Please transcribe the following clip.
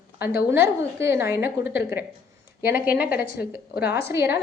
அந்த உணர்வுக்கு நான் என்ன கொடுத்துருக்குறேன், எனக்கு என்ன கிடச்சிருக்கு, ஒரு ஆசிரியராக.